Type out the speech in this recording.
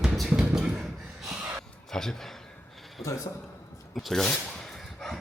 40. 못하겠어? 제가요?